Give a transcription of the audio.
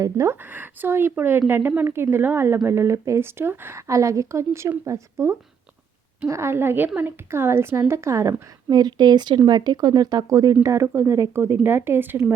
So ఇప్పుడు ఏంటంటే మనకి ఇందులో అల్లం వెల్లుల్లి పేస్ట్, అలాగే కొంచెం పసుపు, అలాగే మనకి కావాల్సినంత కారం. మీరు టేస్ట్ని బట్టి, కొందరు తక్కువ తింటారు, కొందరు ఎక్కువ తింటారు, టేస్ట్ని.